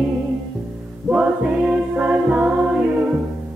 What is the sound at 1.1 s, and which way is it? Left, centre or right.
Music, centre.